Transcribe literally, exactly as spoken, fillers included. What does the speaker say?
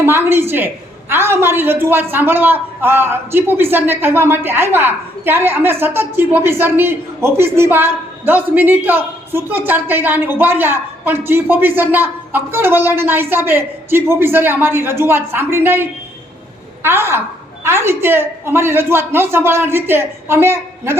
માંગણી છે. આ અમારી રજૂઆત સાંભળવા અ, ચીફ ઓફિસરને કહેવા માટે આવ્યા ત્યારે અમે સતત ચીફ ઓફિસરની ઓફિસની બહાર દસ મિનિટ સૂત્રોચ્ચાર કર્યા અને ઊભા રહ્યા, પણ ચીફ ઓફિસરના અક્કડ વલણના હિસાબે ચીફ ઓફિસરે અમારી રજૂઆત સાંભળી નહીં. આ આ રીતે અમારી રજૂઆત ન સાંભળવાના રીતે અમે નગર.